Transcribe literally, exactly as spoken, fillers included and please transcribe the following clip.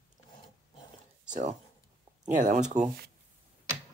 So, yeah, that one's cool.